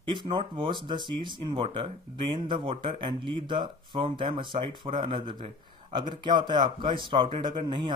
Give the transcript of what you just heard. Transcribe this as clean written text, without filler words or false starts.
If not wash the seeds in water, drain the water and leave the from them aside for another day. अगर क्या होता है आपका sprouted अगर नहीं।